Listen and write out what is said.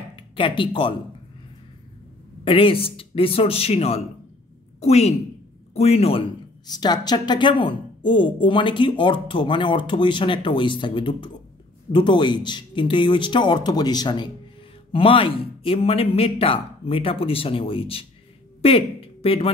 Catechol, rest resorcinol, quin quinol. স্ট্রাকচারটা কেমন? ও, ও মানে কি? অর্থ, মানে অর্থ পজিশনে একটা ওইচ থাকবে, দুটো ওইচ, কিন্তু এই ওইচটা অর্থ পজিশনে। মাই, এম মানে মেটা, মেটা পজিশনে ওইচ। পেট, পেট মানে।